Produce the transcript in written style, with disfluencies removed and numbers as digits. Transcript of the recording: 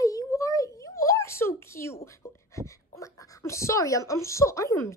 You are so cute. I'm sorry. I am.